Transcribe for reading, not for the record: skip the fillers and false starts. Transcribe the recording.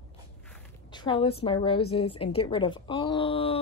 Trellis my roses and get rid of all